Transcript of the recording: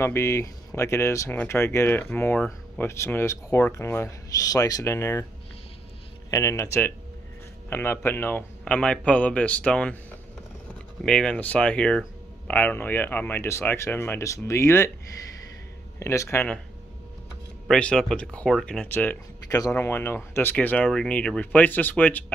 Gonna be like it is. I'm gonna try to get it more with some of this cork. I'm gonna slice it in there, and then that's it. I'm not putting no, I might put a little bit of stone maybe on the side here. I don't know yet. I might just, actually I might just leave it and just kind of brace it up with the cork, and that's it. Because I don't want no, this case I already need to replace the switch.